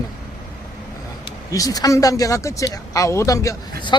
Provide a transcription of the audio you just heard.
23단계가 끝이, 아, 5단계,